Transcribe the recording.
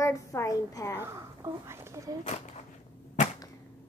Frying pan. Oh, I get it.